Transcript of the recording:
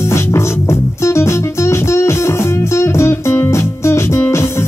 (no speech)